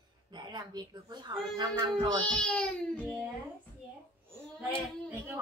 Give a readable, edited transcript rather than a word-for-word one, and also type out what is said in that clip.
Đã làm việc được với họ được 5 năm rồi. Yes. Đây cái.